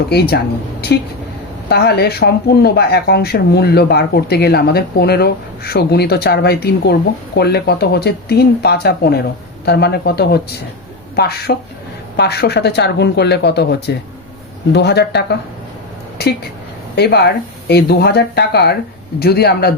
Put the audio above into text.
এই জানি, ঠিক? তাহলে সম্পূর্ণ বা এক অংশের মূল্য বার করতে গেলে আমাদের 1500 গুণিত 4/3 করব। করলে কত হচ্ছে? 3 5 15, তার মানে কত হচ্ছে? 500। 500-র সাথে 4 গুণ করলে কত হচ্ছে? 2000 টাকা, ঠিক? এবার এই 2000 টাকার যদি আমরা